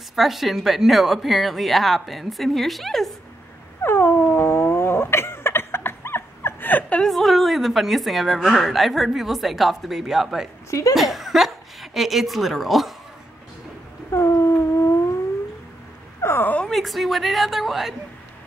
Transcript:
Expression, but no, apparently it happens. And here she is. Oh. That is literally the funniest thing I've ever heard. I've heard people say cough the baby out, but she did it. It's literal. Oh, makes me want another one.